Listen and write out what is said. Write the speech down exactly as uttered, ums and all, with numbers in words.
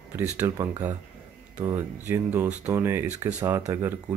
Bristol पंखा। तो जिन दोस्तों ने इसके साथ अगर।